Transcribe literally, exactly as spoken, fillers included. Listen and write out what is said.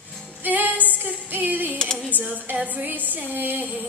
This could be the end of everything.